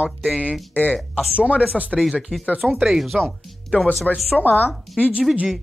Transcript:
Tem é a soma dessas três aqui, são três, não são? Então você vai somar e dividir.